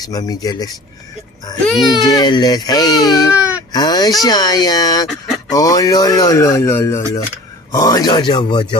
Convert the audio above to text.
Mami jealous. Mami jealous. Hey. Hai sayang. Oh lo lo lo lo lo lo. Oh, jo jo jo.